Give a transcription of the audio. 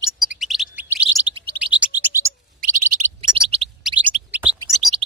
(no speech)